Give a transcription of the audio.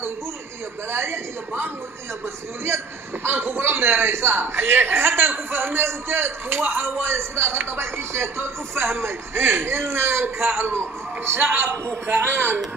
Guri iyo balaayo iyo maamul iyo mas-uuliyad aan kugula meeraysaa. Haddaan ku fahmay, ujeedku waxa waaye sidaad haddaba ii sheegtood u fahmay inaan kacno, shacabku kacaan.